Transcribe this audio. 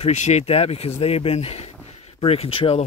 Appreciate that because they have been breaking trail the